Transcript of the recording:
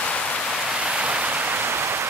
(no speech)